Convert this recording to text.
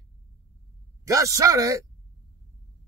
Got shot at.